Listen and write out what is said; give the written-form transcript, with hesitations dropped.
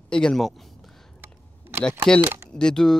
Également. Laquelle des deux?